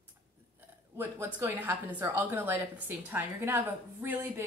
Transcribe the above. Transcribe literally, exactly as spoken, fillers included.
what, what's going to happen is they're all gonna light up at the same time. You're gonna have a really big